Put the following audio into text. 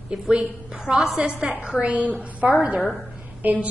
If we process that cream further and